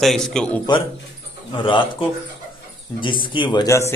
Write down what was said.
है इसके ऊपर रात को, जिसकी वजह से।